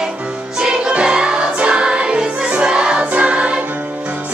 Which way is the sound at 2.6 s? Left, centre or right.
Right.